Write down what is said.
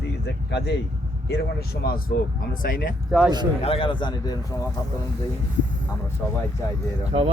কাজেই এরকম একটা সমাজ হোক, আমরা চাই না? চাই। কারা কারা চান এটা এরকম সমাজ? হাত তুলুন দেখি। আমরা সবাই চাই যে এরকম।